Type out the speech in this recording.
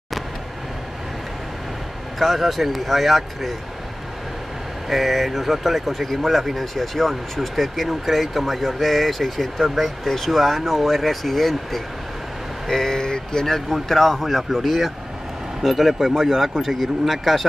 Casas en Lehigh Acre. Nosotros le conseguimos la financiación. Si usted tiene un crédito mayor de 620, es ciudadano o es residente, tiene algún trabajo en la Florida, nosotros le podemos ayudar a conseguir una casa.